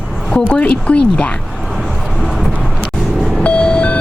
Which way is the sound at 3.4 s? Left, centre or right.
Left.